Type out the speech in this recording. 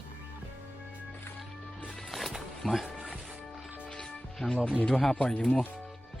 มา นั่งรอบอีกดูห้าปอยอยู่มัว